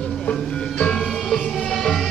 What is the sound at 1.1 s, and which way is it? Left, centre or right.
Music, centre.